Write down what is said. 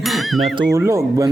Natulog.